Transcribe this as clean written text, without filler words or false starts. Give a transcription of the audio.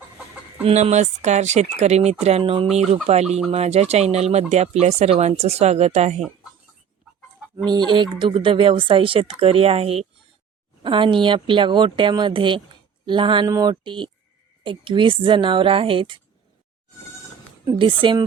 नमस्कार शेतकरी मित्रांनो, मी रुपाली. माझ्या चॅनलमध्ये आपल्या सर्वांचं स्वागत आहे. मी एक दुग्ध व्यवसायी शेतकरी आहे आणि आपल्या गोट्यामध्ये लहान मोठी 21 जनावरं आहेत. डिसेंबर.